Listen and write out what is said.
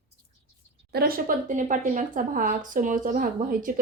तर अशा पद्धतीने पाठीमागचा भाग, समोरचा भाग बाहीची.